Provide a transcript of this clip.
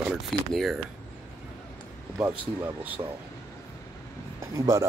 100 feet in the air above sea level. So, but